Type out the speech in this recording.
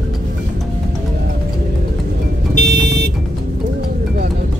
Ja pierdolę. Kurwa, no.